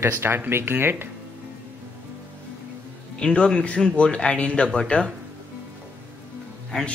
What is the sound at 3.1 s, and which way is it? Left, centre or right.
A man's voice, centre.